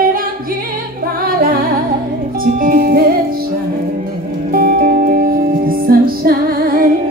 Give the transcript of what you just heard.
I give my life to keep it shining. The sunshine.